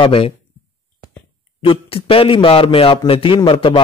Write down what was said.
में जो पहली बार में आपने 3 मरतबा।